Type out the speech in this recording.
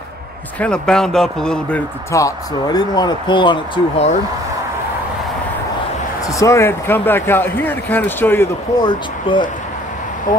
It's kind of bound up a little bit at the top, so I didn't want to pull on it too hard. So sorry I had to come back out here to kind of show you the porch, but I